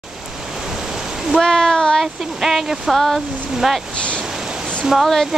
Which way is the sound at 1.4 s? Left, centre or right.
Centre.